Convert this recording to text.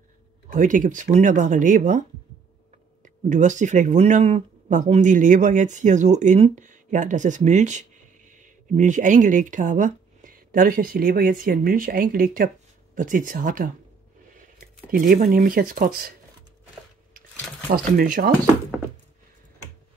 Heute gibt's wunderbare Leber. Und du wirst dich vielleicht wundern, warum die Leber jetzt hier so in, ja, das ist Milch, in Milch eingelegt habe. Dadurch, dass ich die Leber jetzt hier in Milch eingelegt habe, wird sie zarter. Die Leber nehme ich jetzt kurz aus der Milch raus.